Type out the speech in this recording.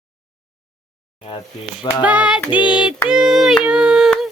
Happy birthday to you.